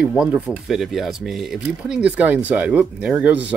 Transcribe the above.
Wonderful fit, if you ask me. If you're putting this guy inside, whoop, there goes the